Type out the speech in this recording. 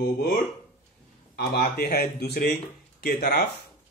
Board. अब आते हैं दूसरे के तरफ।